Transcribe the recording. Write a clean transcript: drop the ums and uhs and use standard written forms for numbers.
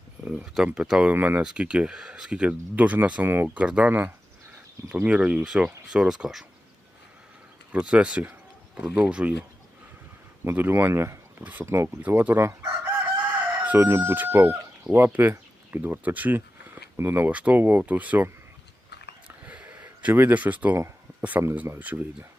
Там питали мене, скільки довжина самого кардана. Поміряю, все розкажу. В процесі продовжую моделювання просапного культиватора. Сьогодні буду чіпав лапи, підгортачі, буду налаштовував то все. Чи вийде щось з того, я сам не знаю, чи вийде.